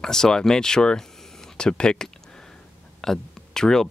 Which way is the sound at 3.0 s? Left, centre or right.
Centre.